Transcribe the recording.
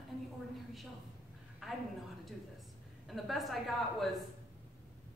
Any ordinary shelf. I didn't know how to do this. And the best I got was.